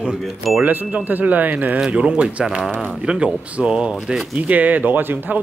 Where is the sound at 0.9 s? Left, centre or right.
Right; by 4.2 s centre.